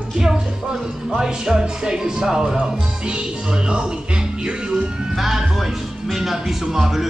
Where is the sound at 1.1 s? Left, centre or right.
Centre.